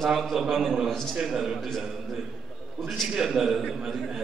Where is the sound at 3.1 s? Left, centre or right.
Centre.